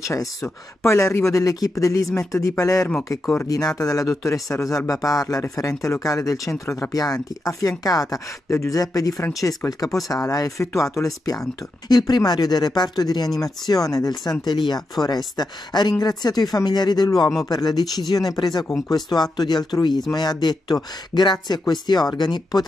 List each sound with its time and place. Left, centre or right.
0.0 s speech: left
3.4 s speech: left
8.5 s speech: left
9.4 s speech: left
9.9 s speech: left
10.6 s speech: left
11.9 s speech: left
13.4 s speech: left
19.0 s speech: left